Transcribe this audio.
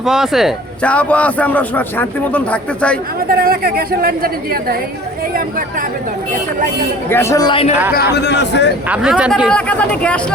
পাওয়া আছে? চা পাওয়া আছে, আমরা সব শান্তি মতন থাকতে চাই। আমাদের এলাকায় গ্যাসের লাইন জানি দিয়ে দেয়, এই আমাকে একটা আবেদন, গ্যাসের লাইন। গ্যাসের লাইনের একটা আবেদন আছে। আপনি চান কি? এলাকা জানি গ্যাস।